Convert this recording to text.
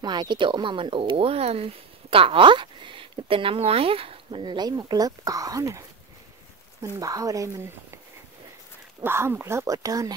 Ngoài cái chỗ mà mình ủ cỏ từ năm ngoái á, mình lấy một lớp cỏ này, mình bỏ vào đây, mình bỏ một lớp ở trên này.